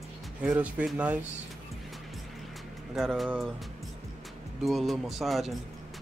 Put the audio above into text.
Headers fit nice. I gotta do a little massaging.